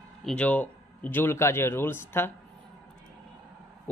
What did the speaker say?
जो जूल का जो रूल्स था।